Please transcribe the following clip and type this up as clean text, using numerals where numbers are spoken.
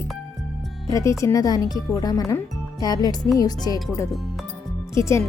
ప్రతి చిన్నదానికి కూడా మనం ట్యాబ్లెట్స్ని యూస్ చేయకూడదు. కిచెన్.